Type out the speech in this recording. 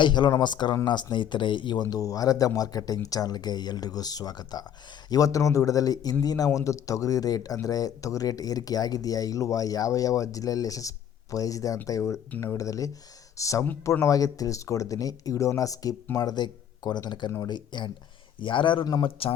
Hi, hello, ನಮಸ್ಕಾರ ನನ್ನ ಸ್ನೇಹಿತರೆ, ಈ ಒಂದು ಆರಾಧ್ಯ ಮಾರ್ಕೆಟಿಂಗ್ ಚಾನಲ್ಗೆ ಎಲ್ರಿಗೂ ಸ್ವಾಗತ. ಇವತ್ತಿನ ಒಂದು ವಿಡಿಯೋದಲ್ಲಿ ಇಂದಿನ ಒಂದು ತೊಗರಿ ರೇಟ್, ಅಂದರೆ ತೊಗರಿ ರೇಟ್ ಏರಿಕೆ ಆಗಿದೆಯಾ ಇಲ್ವಾ, ಯಾವ ಯಾವ ಜಿಲ್ಲೆಯಲ್ಲಿ ಎಷ್ಟೆಷ್ಟು ಪ್ರೈಸ್ ಇದೆ ಅಂತ ಇವತ್ತಿನ ವಿಡಿಯೋದಲ್ಲಿ ಸಂಪೂರ್ಣವಾಗಿ ತಿಳಿಸ್ಕೊಡ್ತೀನಿ. ಈ ವಿಡಿಯೋನ ಸ್ಕಿಪ್ ಮಾಡದೆ ಕೊನೆ ತನಕ ನೋಡಿ. ಆ್ಯಂಡ್ ಯಾರ್ಯಾರು ನಮ್ಮ ಚಾನಲ್.